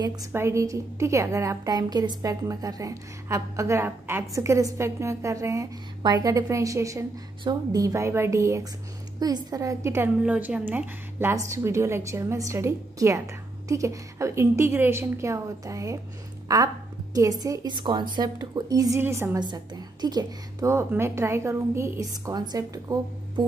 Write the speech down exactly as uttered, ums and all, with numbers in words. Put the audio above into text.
X by d t, ठीक है। अगर आप टाइम के रिस्पेक्ट में कर रहे हैं, आप अगर आप एक्स के रिस्पेक्ट में कर रहे हैं वाई का differentiation, so d y by d x। तो इस तरह की टर्मिनोलॉजी हमने last video lecture में स्टडी किया था, ठीक है। अब इंटीग्रेशन क्या होता है, आप कैसे इस कॉन्सेप्ट को इजीली समझ सकते हैं, ठीक है। तो मैं ट्राई करूंगी इस कॉन्सेप्ट को।